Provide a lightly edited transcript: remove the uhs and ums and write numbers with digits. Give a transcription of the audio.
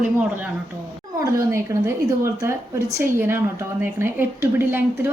മോഡലാണ് കേട്ടോ. മോഡൽ വന്നേക്കണത് ഇതുപോലത്തെ ഒരു ചെയിനാണ് കേട്ടോ വന്നേക്കണത്. 8 പിടി ലെങ്ത്തിൽ.